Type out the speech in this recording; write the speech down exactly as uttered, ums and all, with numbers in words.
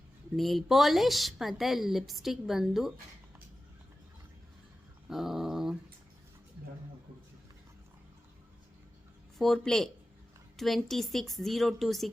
Nail polish ಮತ್ತು lipstick ಬಂದು Four Play twenty six zero two six.